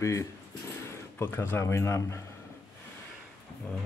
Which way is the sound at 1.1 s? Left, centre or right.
Left.